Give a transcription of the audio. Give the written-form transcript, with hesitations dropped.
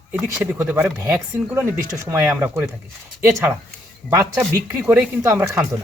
এদিক সেদিক হতে পারে, ভ্যাকসিনগুলো নির্দিষ্ট সময়ে আমরা করে থাকি। এছাড়া বাচ্চা বিক্রি করে কিন্তু আমরা ক্ষান্ত না।